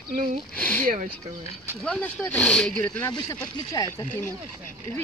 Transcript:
Ну, девочка моя. Главное, что это не реагирует. Она обычно подключается к нему.